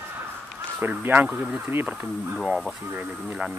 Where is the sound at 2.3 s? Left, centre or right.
Centre.